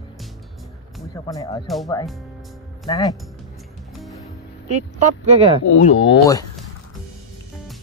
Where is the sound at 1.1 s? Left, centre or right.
Centre.